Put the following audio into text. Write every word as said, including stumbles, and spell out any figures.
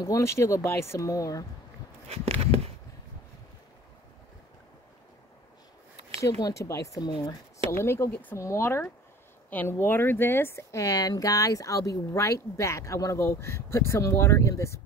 I'm going to still go buy some more. Still going to buy some more. So let me go get some water and water this. And guys, I'll be right back. I want to go put some water in this.